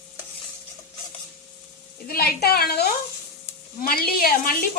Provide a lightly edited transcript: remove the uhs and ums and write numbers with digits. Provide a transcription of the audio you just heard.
இது லைட்டாக ஆனதும் மல்லி.